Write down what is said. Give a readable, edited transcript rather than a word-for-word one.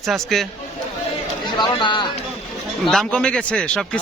আজকে দাম কমে গেছে সবকিছু।